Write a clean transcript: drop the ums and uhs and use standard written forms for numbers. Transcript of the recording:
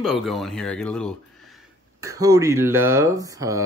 Going here. I get a little Kodi love.